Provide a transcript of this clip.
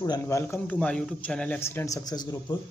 Student, welcome to my YouTube channel Excellent Success Group.